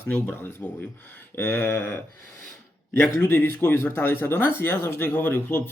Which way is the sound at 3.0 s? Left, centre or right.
Left.